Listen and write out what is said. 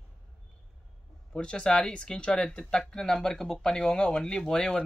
பிடிச்ச sorry screenshot எடுத்து டக்குனு நம்பருக்கு புக் பண்ணிக்கோங்க. ஒன்லி ஒரே ஒரு.